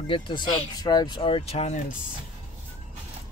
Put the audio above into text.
Forget to subscribe our channels.